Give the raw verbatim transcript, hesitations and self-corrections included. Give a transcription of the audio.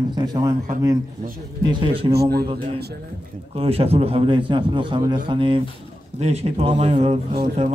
לפני שמיים מחדמין, ניחי שממו מולדדים, קורא שאפילו חבלי עצים, אפילו חבלי חנים, כדי שיתו המים.